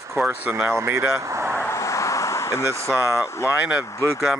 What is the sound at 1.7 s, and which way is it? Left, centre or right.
Vehicle, left.